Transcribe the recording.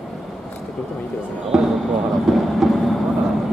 してくれてもいいけどね、やばいぞ、桑原。